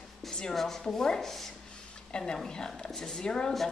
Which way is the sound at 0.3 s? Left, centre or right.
Centre.